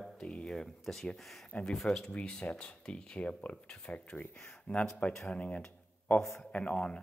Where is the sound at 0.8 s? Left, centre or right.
Centre.